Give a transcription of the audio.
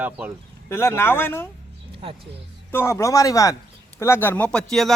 એટલે ના હોય ને. સાચી વાત. તો હભળો મારી વાત, પેલા ઘરમાં 25,000.